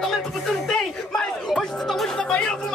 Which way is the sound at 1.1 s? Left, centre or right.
Centre.